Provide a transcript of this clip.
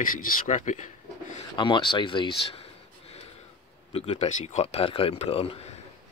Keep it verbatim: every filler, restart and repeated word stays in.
Basically just scrap it. I might save these. Look good, basically quite powder coat and put on.